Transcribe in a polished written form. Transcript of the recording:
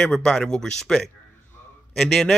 Everybody will respect. And then